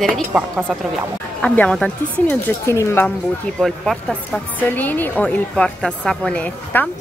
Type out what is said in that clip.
Vedere di qua cosa troviamo. Abbiamo tantissimi oggettini in bambù, tipo il porta spazzolini o il porta saponetta.